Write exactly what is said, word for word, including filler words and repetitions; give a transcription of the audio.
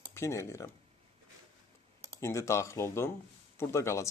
Pin eləyirəm. İndi daxil oldum. Burada qalacaq.